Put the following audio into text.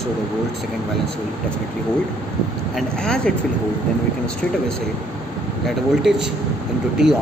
So the volt second balance will definitely hold, and as it will hold, then we can straight away say that voltage into T.